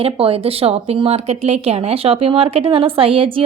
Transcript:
നേരെ പോയത് shopping മാർക്കറ്റിലേക്കാണ്. Shopping market എന്ന് പറഞ്ഞാൽ സയ്യജി